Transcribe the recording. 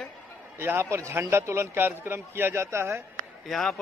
यहाँ पर झंडा तोलन कार्यक्रम किया जाता है। यहाँ।